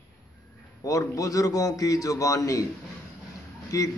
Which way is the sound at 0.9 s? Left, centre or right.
Left.